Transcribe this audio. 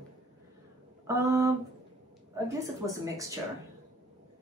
I guess it was a mixture.